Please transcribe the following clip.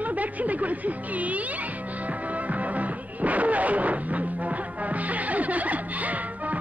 আমার ব্যাগ ছিনতাই করেছে। কি?